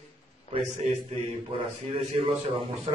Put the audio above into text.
Pues, por así decirlo, se va a mostrar.